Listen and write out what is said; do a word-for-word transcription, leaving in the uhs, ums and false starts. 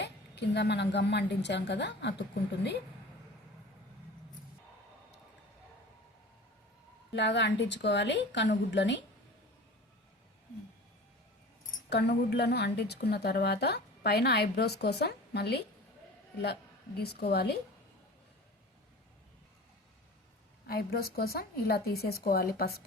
కింద మనం గమ్ అంటించాం కదా, అతుక్కుంటుంది. ఇలాగా అంటించుకోవాలి కనుగుడ్లని. కనుగుడ్లను అంటించుకున్న తర్వాత పైన ఐబ్రోస్ కోసం మళ్ళీ ఇలా గీసుకోవాలి. ఐబ్రోస్ కోసం ఇలా తీసేసుకోవాలి పసుపు.